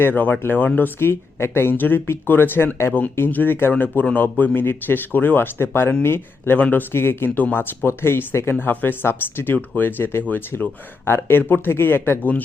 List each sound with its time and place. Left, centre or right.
0.0 s speech: left
0.9 s speech: left